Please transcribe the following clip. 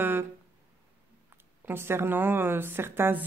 concernant certains